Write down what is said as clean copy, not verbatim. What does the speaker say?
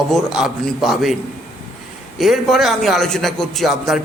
খবর আপনি পাবেন। এরপরে আমি আলোচনা করছি আপনার।